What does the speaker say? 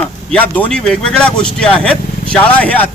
या दोन्ही वेगवेगळ्या गोष्टी आहेत. शाळा हे.